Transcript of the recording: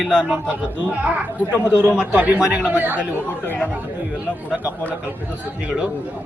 ಇಲ್ಲ ಅನ್ನುವಂಥದ್ದು, ಕುಟುಂಬದವರು ಮತ್ತು ಅಭಿಮಾನಿಗಳ ಮಧ್ಯದಲ್ಲಿ ಒಗ್ಗಟ್ಟು ಇಲ್ಲ ಅನ್ನುವಂಥದ್ದು, ಇವೆಲ್ಲ ಕೂಡ ಕಪೋಲ ಕಲ್ಪಿತ ಸುದ್ದಿಗಳು.